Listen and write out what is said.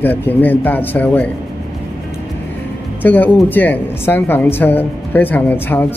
个平面大车位。这个物件三房车非常的超。